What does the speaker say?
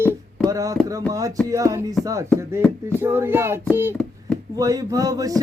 पराक्रमाची आणि साक्ष देते शौर्याची वैभव.